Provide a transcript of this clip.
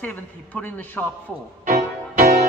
Seventh, he put in the sharp 4.